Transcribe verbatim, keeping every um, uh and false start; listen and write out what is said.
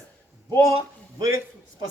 Бога ви спасете.